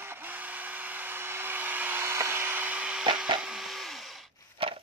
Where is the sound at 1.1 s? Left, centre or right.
Right.